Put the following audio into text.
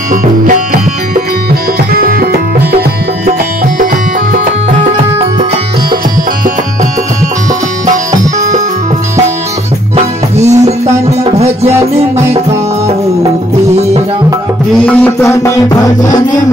कीर्तन भजन मैं गाऊं तेरा, कीर्तन भजन।